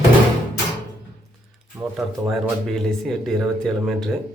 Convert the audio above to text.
Motor 900 what BLDC, 8 27 metre.